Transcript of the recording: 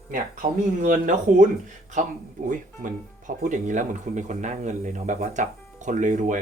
เนี่ยเขามีเงินนะคุณเขาอุ้ยเหมือนพอพูดอย่างนี้แล้วเหมือนคุณเป็นคนหน้าเงินเลยเนาะแบบว่าจับคนรวยๆ